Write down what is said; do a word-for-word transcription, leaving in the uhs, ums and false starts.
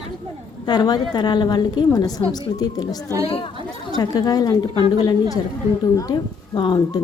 తర్వాత తరాల వాళ్ళకి మన సంస్కృతి తెలుస్తుంది. చక్కగా ఇలాంటి పండుగలన్నీ జరుపుకుంటూ ఉంటే బాగుంటుంది.